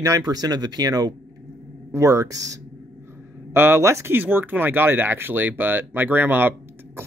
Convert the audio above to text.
99% of the piano works. Leskeys worked when I got it, actually, but my grandma